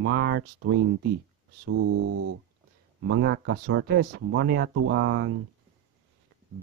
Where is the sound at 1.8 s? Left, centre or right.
Right.